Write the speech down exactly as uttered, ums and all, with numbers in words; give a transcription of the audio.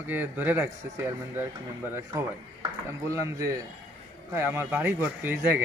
আমাকে ধরে রাখছে চেয়ারম্যানরা, মেম্বাররা সবাই। আমি বললাম যে ভাই, আমার বাড়ি ঘর তো এই জায়গায়।